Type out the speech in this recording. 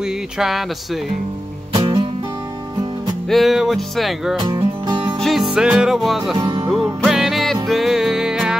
We trying to see? Yeah, what you saying, girl? She said it was a rainy day.